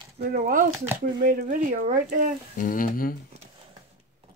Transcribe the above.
Been a while since we made a video, right, Dad? Mm-hmm.